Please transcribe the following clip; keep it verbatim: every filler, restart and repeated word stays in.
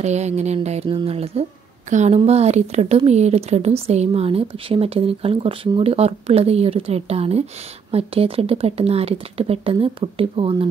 അറിയാം എങ്ങനെ ഉണ്ടായിരുന്നു എന്നുള്ളത്. കാണുമ്പോൾ ആരി ത്രെഡും ഈ ഒരു ത്രെഡും സെയിം ആണ്. പക്ഷേ മറ്റേതിനേക്കാളും കുറച്ചും കൂടി ഉറപ്പുള്ളത് ഈ ഒരു ത്രെഡാണ്. മറ്റേ ത്രെഡ് പെട്ടെന്ന്, ആരി ത്രെഡ് പെട്ടെന്ന് പൊട്ടി പോകുന്നുണ്ട്.